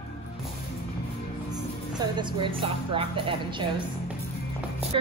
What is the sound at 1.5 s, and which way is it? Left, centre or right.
Speech, centre.